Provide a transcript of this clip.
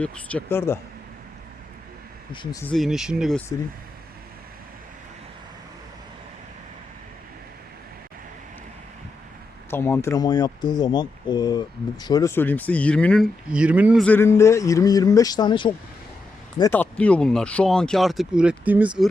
Kusacaklar da. Kuşun size inişini de göstereyim. Tam antrenman yaptığın zaman şöyle söyleyeyim size, 20'nin üzerinde 20-25 tane çok net atlıyor bunlar. Şu anki artık ürettiğimiz ırk.